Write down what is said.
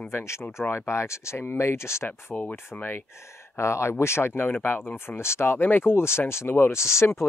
Conventional dry bags. It's a major step forward for me. I wish I'd known about them from the start. They make all the sense in the world. It's as simple